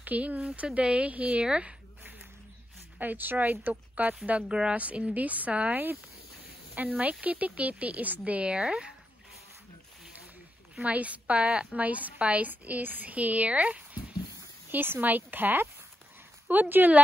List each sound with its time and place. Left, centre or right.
0.0 s a woman's voice: right
1.4 s a woman's voice: centre
3.0 s a woman's voice: right
4.3 s a woman's voice: right
8.5 s speech: centre
10.8 s a woman's voice: right
14.7 s a woman's voice: right